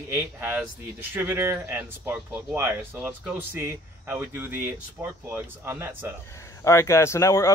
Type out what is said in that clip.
8 has the distributor and the spark plug wire. So let's go see how we do the spark plugs on that setup. All right, guys, so now we're up.